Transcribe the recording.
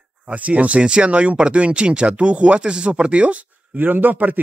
Así es. Con Cienciano hay un partido en Chincha. ¿Tú jugaste esos partidos? Hubieron dos partidos.